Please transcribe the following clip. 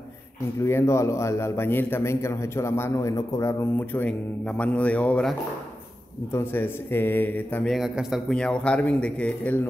Incluyendo al albañil también que nos echó la mano y no cobraron mucho en la mano de obra. Entonces, también acá está el cuñado Harvin, de que él